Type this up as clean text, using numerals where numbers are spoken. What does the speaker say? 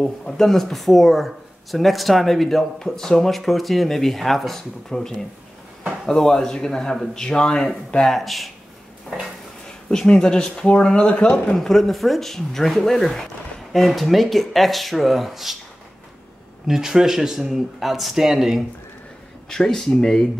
I've done this before, so next time maybe don't put so much protein in, maybe half a scoop of protein. Otherwise you're gonna have a giant batch. Which means I just pour in another cup and put it in the fridge and drink it later. And to make it extra nutritious and outstanding, Tracy made